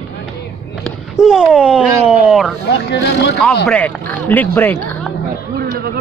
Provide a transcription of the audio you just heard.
Over. Off break, leg break.